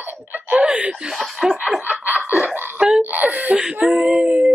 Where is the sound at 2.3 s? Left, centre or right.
Right.